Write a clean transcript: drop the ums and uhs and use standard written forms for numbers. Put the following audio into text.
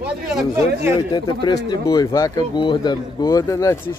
280 preço de boi, vaca gorda, gorda, não se